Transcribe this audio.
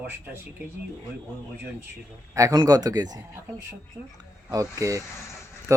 88 KG ওই ওজন ছিল। এখন কত কেজি? এখন 70। ওকে। তো।